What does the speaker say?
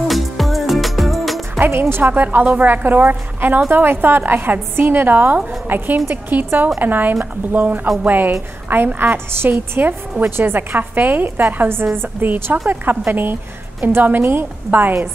I've eaten chocolate all over Ecuador, and although I thought I had seen it all, I came to Quito and I'm blown away. I'm at Chez Tiff, which is a cafe that houses the chocolate company Indomini Baez.